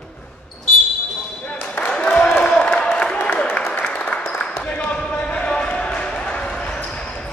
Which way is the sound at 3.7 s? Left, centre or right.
Left.